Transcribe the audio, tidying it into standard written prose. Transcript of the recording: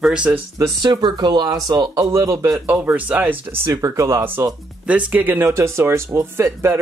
Versus the super colossal, a little bit oversized super colossal. This Giganotosaurus will fit better